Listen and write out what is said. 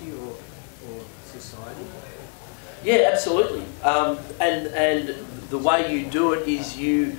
Or society? Yeah, absolutely. And the way you do it is you